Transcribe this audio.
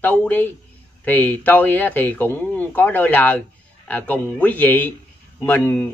Tu đi. Thì tôi thì cũng có đôi lời cùng quý vị mình.